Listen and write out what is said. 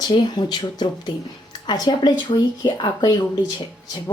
છે. હું છું તૃપ્તિ. આજે આપણે જોઈએ કે આ કઈ ગોળી છે જે.